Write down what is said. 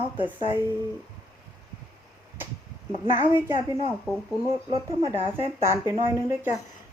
เราก็ใส่ บักนาวไว้จ้าพี่น้องผงปรุงรสธรรมดาใส่น้ำตาลไปหน่อยนึงเด้อจ้า